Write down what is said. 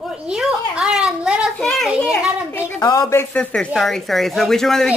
You are on little sister. You're not on big sister. Oh, big sister. Sorry, sorry. So which one do we